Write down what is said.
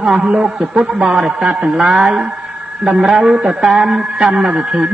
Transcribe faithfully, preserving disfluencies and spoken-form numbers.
អស់លោកជាពុទ្ធបរិស័ទទាំងឡាយតម្រូវទៅតាមកម្មវិធី។